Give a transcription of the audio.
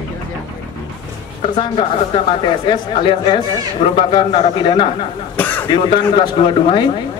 Tersangka atas nama TSS alias S merupakan narapidana di Rutan kelas 2 Dumai.